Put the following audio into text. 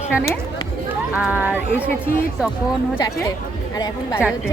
আর এসেছি তখন হচ্ছে 4টে, আর এখন বাজে 4টে।